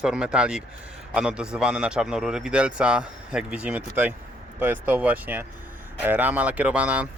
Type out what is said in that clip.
Metallic, anodyzowane na czarno rury widelca. Jak widzimy tutaj, to jest to właśnie rama lakierowana.